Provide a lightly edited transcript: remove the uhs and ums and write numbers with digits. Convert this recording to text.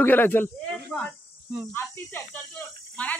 गेलाय, चल.